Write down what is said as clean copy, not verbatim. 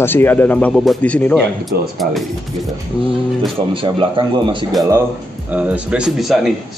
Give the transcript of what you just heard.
Masih ada nambah bobot di sini doang. Ya, betul sekali gitu. Terus kalau misalnya belakang gue masih galau, sebenarnya sih bisa nih.